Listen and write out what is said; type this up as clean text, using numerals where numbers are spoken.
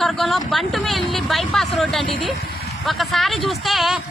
నియోజకవర్గంలో Bantumilli bypass road అండి ఇది. ఒకసారి చూస్తే